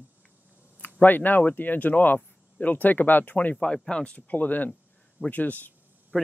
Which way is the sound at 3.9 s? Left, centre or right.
Left.